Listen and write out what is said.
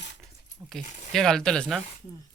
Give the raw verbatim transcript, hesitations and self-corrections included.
Okay, ते घालतलच ना?